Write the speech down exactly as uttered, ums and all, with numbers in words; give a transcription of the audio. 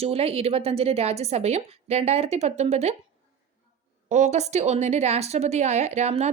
July ഇരുപത്തഞ്ചിന് രാജ്യസഭയും രണ്ടായിരത്തി പത്തൊമ്പത് ഓഗസ്റ്റ് ഒന്നിന് രാഷ്ട്രപതിയായ രാംനാഥ്.